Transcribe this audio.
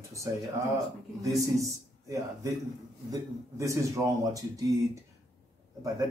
To say, this is wrong what you did. But that